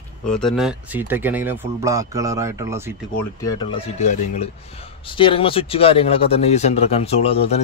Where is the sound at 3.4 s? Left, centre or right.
Centre.